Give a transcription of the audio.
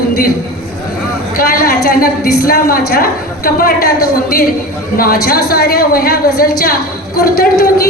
उंदीर. काल अचानक दिसला माझ्या कपाटात उंदीर. माझ्या साऱ्या वह्या गझलच्या कुरतडतो की.